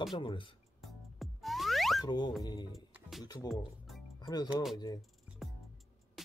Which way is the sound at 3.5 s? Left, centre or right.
Centre.